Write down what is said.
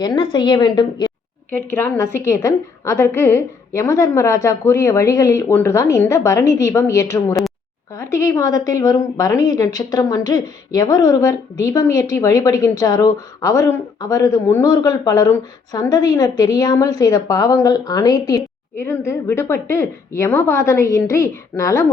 என்ன செய்ய வேண்டும் கேட்கிறான் நசிகேதன். அதற்கு யமதர்மராஜா கூறிய வழிகளில் ஒன்றுதான் இந்த பரணி தீபம் ஏற்றும் முறை. கார்த்திகை மாதத்தில் வரும் பரணி நட்சத்திரம் அன்று எவர் ஒருவர் தீபம் ஏற்றி வழிபடுகின்றாரோ அவரும் அவரது முன்னோர்கள் பலரும் சந்ததியினர் தெரியாமல் செய்த பாவங்கள் அனைத்தில் இருந்து விடுபட்டு யமபாதனையின்றி நல.